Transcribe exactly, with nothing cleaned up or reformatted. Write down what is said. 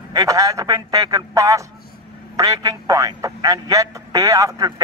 It has been taken past breaking point, and yet day after day.